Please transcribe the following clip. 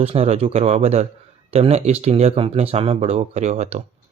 રજૂ કરવા બદલ તેમણે East India company સામે બળવો કર્યો હતો.